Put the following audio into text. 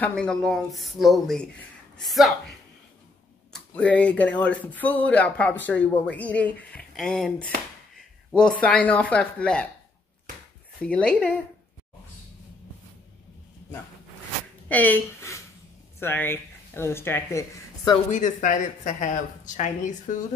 Coming along slowly. So we're gonna order some food. I'll probably show you what we're eating and we'll sign off after that. See you later. No. Hey, sorry, a little distracted. So we decided to have Chinese food.